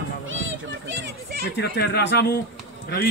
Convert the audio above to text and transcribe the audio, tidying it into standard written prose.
Mettila a terra, Samu. Bravissimo.